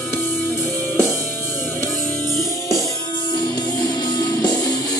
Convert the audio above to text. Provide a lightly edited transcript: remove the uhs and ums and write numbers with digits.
(no speech)